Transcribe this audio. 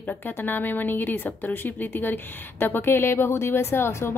प्रख्यात नामे मणिगिरी सप्तऋषी प्रीती करी तप केले बहु दिवस असो.